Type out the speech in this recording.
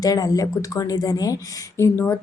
ಅಂತೇಳಿ ಅಲ್ಲೇ ಕುತ್ಕೊಂಡಿದ್ದಾನೆ. ಇನ್ನು.